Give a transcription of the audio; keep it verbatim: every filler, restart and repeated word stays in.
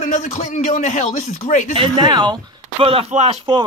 Another Clinton going to hell. This is great. This is great. And now for the flash forward.